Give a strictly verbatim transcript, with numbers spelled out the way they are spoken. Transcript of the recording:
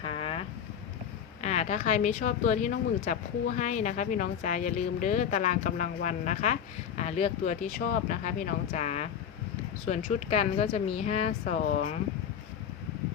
คะ อ่าถ้าใครไม่ชอบตัวที่น้องหมึงจับคู่ให้นะคะ พี่น้องจ๋าอย่าลืมเด้อตารางกำลังวันนะคะอ่าเลือกตัวที่ชอบนะคะ พี่น้องจ๋า ส่วนชุดกันก็จะมี ห้า สอง